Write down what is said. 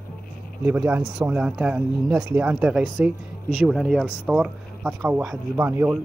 اللي بغي sont الناس اللي intéressés يجيو لهنايا لل store، غتلقاو واحد ال bagnole.